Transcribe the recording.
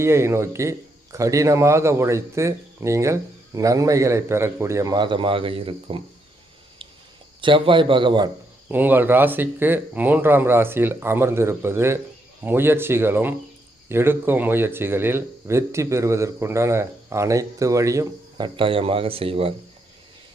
நோக்கி கடினமாக உழைத்து நீங்கள் நன்மைகளை பெறக்கூடிய மாதமாக இருக்கும். செவ்வாய் பகவான் உங்கள் ராசிக்கு மூன்றாம் ராசியில் அமர்ந்திருப்பது முயற்சிகளும் எடுக்கும் முயற்சிகளில் வெற்றி பெறுவதற்குண்டான அனைத்து வழியும் கட்டாயமாக செய்வார்.